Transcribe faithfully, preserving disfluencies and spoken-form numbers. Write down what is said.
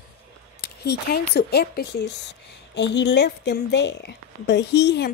He came to Ephesus, and he left them there. But he himself.